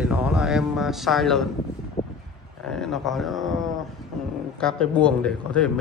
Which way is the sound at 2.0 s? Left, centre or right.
Centre.